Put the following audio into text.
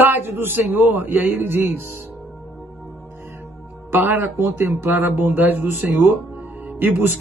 Do Senhor. E aí ele diz: para contemplar a bondade do Senhor e buscar.